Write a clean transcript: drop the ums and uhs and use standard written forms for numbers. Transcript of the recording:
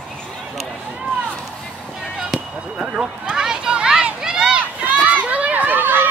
That's it, girl.